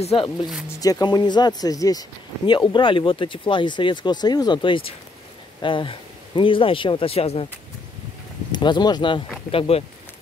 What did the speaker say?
Декоммунизация здесь не убрали вот эти флаги Советского Союза, то есть, не знаю, с чем это связано. Возможно, как бы.